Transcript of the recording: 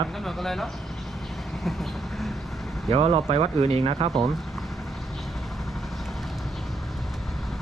กันเหมือนกันเลยเนาะ เดี๋ยวเราไปวัดอื่นอีกนะครับผม